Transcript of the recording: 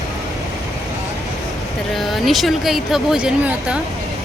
तर निशुल्क इथं भोजन मिळतं.